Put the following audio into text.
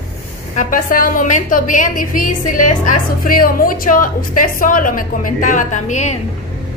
Ha pasado momentos bien difíciles, ha sufrido mucho, usted solo me comentaba también.